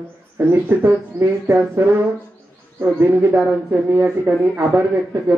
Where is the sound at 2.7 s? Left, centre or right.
Right.